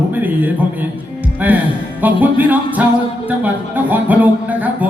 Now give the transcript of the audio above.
ไม่ดีพวกนี้แม่ขอบคุณพี่น้องชาวจังหวัดนครพนมนะครับผม.